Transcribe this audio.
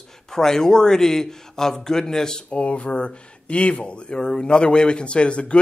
Priority of goodness over evil. Or another way we can say it is the